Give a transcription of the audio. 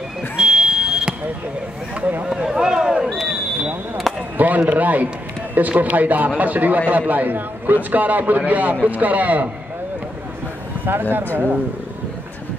बल राइट, यसको फाइदा खरसाङ युवा क्लबलाई। कुचकर मुर्गिया कुचकर।